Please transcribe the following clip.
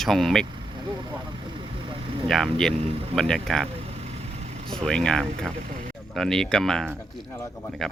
ช่องเม็ก ยามเย็นบรรยากาศ สวยงามครับ ตอนนี้ก็มานะครับ